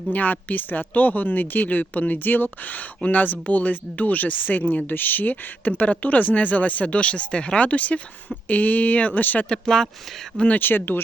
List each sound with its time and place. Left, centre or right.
0.1 s speech: left
9.5 s speech: centre
10.3 s speech: left
10.6 s speech: left